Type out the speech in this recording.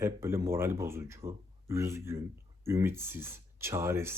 Hep böyle moral bozucu, üzgün, ümitsiz, çaresiz.